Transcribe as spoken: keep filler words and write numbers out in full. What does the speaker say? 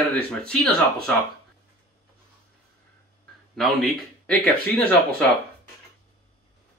Het is met sinaasappelsap. Nou Niek, ik heb sinaasappelsap.